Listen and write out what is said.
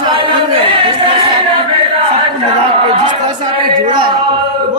कर रहे हो, जिस तरह से आपने सबको मिला के, जिस तरह से आपने जोड़ा है, ये बहुत।